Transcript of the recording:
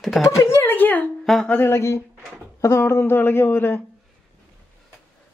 ആ, അത് ഇളകി. അത് അവിടെ നിന്നെന്തോ ഇളകിയ പോലെ.